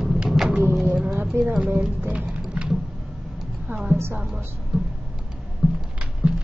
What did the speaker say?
Y rápidamente avanzamos.